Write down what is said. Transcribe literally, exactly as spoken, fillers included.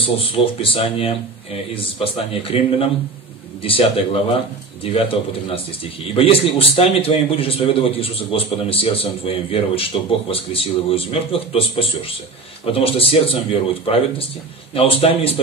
Слов Писания из послания к римлянам, десятая глава, девятого по тринадцатый стихи. «Ибо если устами твоими будешь исповедовать Иисуса Господом и сердцем твоим веровать, что Бог воскресил Его из мертвых, то спасешься. Потому что сердцем веруют к праведности, а устами исповедуют